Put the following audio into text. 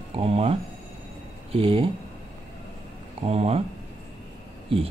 Comma A comma E.